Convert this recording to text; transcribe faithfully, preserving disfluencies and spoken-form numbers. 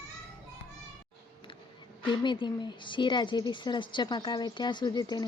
ધીમે ધીમે શીરા જેવી સરસ ચમક આવે ત્યાં સુધી તેને.